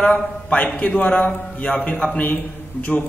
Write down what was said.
Pipe के द्वारा या फिर अपने जो।